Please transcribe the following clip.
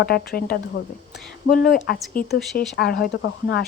ট্রেনটা ধরবে। বললো আজকেই তো শেষ, আর হয়তো কখনো।